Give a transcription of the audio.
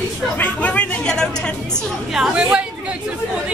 We're in a yellow tent. Yeah. We're waiting to go to the 4D.